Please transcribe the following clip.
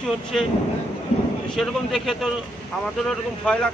হচ্ছে, সেরকম দেখে তো আমাদেরও এরকম ভয়।